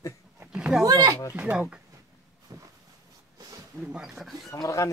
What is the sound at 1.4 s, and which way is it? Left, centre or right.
Speech, centre.